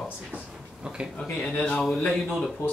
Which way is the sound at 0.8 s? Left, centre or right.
Centre.